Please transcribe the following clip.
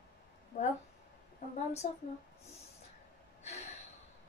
Well, I'm by myself now.